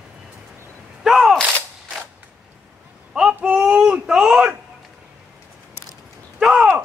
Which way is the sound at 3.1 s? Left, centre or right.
Centre.